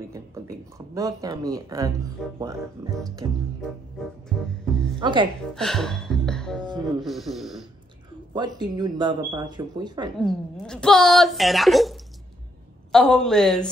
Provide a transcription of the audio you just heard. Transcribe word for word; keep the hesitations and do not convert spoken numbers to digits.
Rican, but they look at me as what Mexican. Okay. What do you love about your boyfriend? Pause. And I, oh. Oh, Liz.